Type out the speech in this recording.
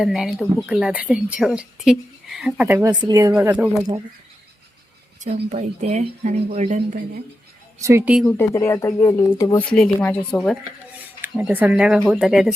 नाही आणि तो भुकला आता त्यांच्यावरती. आता बसली आहे बघा दोघं जण. चंपा इथे आहे आणि गोल्डन पण आहे. स्वीटी कुठेतरी आता गेली, इथे बसलेली माझ्यासोबत. आता संध्याकाळ होत आली आता.